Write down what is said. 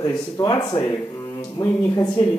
Ситуацией мы не хотели.